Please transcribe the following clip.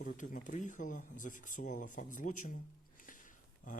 Оперативно приїхала, зафіксувала факт злочину.